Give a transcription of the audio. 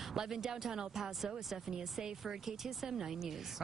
Live in downtown El Paso, Estefania Seyford, KTSM 9 News.